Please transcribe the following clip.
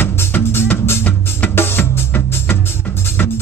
(no speech)